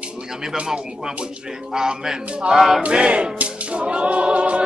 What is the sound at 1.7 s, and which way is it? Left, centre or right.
A man's voice, centre.